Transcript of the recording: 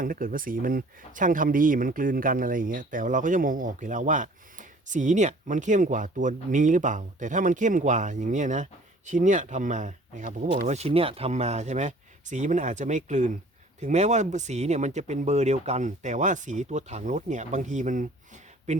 ถ้าเกิดว่าสีมันช่างทำดีมันกลืนกันอะไรอย่างเงี้ยแต่เราก็จะมองออกอยู่แล้วว่า สีเนี่ยมันเข้มกว่าตัวนี้หรือเปล่า แต่ถ้ามันเข้มกว่าอย่างเนี้ยนะชิ้นเนี้ยทำมานะครับผมก็บอกเลยว่าชิ้นเนี้ยทำมาใช่ไหมสีมันอาจจะไม่กลืน ถึงแม้ว่าสีเนี่ยมันจะเป็นเบอร์เดียวกัน แต่ว่าสีตัวถังรถเนี่ยบางทีมัน เป็น